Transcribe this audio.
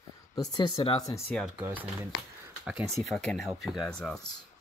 Let's test it out and see how it goes, and then I can see if I can help you guys out.